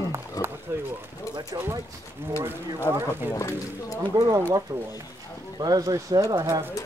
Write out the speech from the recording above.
I'll tell you what. Electrolytes. I have a couple more. I'm good on electrolytes. But as I said, I have.